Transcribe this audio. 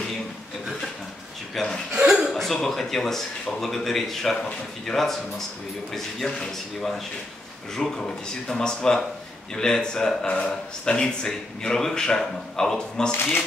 Имеем этот чемпионат. Особо хотелось поблагодарить шахматную федерацию Москвы, ее президента Василия Ивановича Жукова. Действительно, Москва является столицей мировых шахмат, а вот в Москве